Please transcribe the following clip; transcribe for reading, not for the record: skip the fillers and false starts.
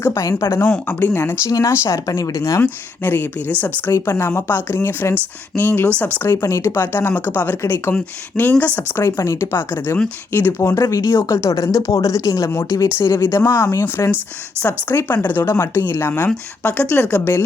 பயன்படணும் அப்படின்னு நினச்சிங்கன்னா ஷேர் பண்ணி விடுங்க. நிறைய பேர் சப்ஸ்கிரைப் பண்ணாமல் பார்க்குறீங்க ஃப்ரெண்ட்ஸ். நீங்களும் சப்ஸ்கிரைப் பண்ணிட்டு பார்த்தா நமக்கு பவர் கிடைக்கும். நீங்கள் சப்ஸ்கிரைப் பண்ணிட்டு பார்க்குறது இது போன்ற வீடியோக்கள் தொடர்ந்து போடுறதுக்கு எங்களை மோட்டிவேட் செய்கிற விதமாக அமையும் ஃப்ரெண்ட்ஸ். சப்ஸ்கிரைப் பண்ணுறதோட மட்டும் இல்லாமல் பக்கத்தில் இருக்க பெல்